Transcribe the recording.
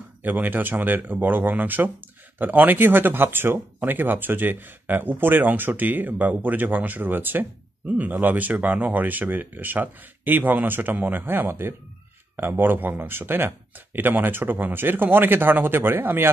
এবং এটা হচ্ছে আমাদের বড় ভগ্নাংশ। তাহলে অনেকেই হয়তো ভাবছো, অনেকেই ভাবছো যে উপরের অংশটি বা উপরে যে ভগ্নাংশটা রয়েছে, লব হিসেবে 52, হর হিসেবে 7, এই ভগ্নাংশটা মনে হয় আমাদের বড় ভগ্নাংশ, তাই না? এটা মনে হয় ছোট ভগ্নাংশ, এরকম অনেকের ধারণা হতে পারে। আমি